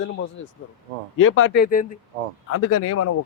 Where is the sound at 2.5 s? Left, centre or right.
Left.